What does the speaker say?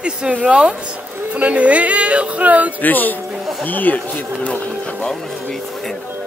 Is de rand van een heel groot Dus hier zitten we nog in het gewone gebied en